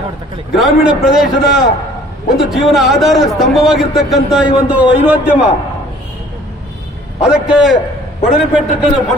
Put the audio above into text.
ಗ್ರಾಮೀಣ ಪ್ರದೇಶದ ಒಂದು ಜೀವನ ಆಧಾರದ ಸ್ತಂಭವಾಗಿರ್ತಕ್ಕಂಥ ಈ ಒಂದು ಹೈನೋದ್ಯಮ, ಅದಕ್ಕೆ ಕೊಡಲಿಪೆಟ್ಟು.